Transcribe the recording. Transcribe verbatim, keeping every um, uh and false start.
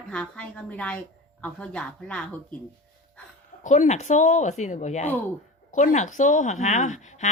หาไข้ก็ไม่ได้ เอาเท่ายาพาราเขากิน คนหักโซ่ว่าสิเนี่ยบ่ยาย โอ้ คนหักโซ่หักหาหา